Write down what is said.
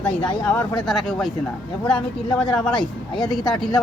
Hour পরে তারা কেউ পাইছে না। এরপরে আমি টিল্লা বাজার আবার আইছি, আইয়া দেখি তারা টিল্লা।